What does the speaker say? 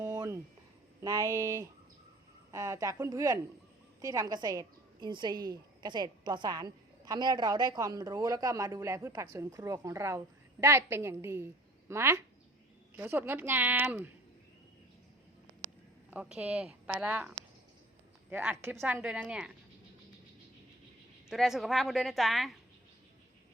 ล ใน จากเพื่อนๆที่ทำเกษตรอินทรีย์ เกษตรปลอดสารทำให้เราได้ความรู้แล้วก็มาดูแลพืชผักสวนครัวของเราได้เป็นอย่างดีมา เขียวสดงดงาม โอเค ไปแล้ว เดี๋ยวอัดคลิปสั้นด้วยนะเนี่ย ดูแลสุขภาพคุณด้วยนะจ๊ะ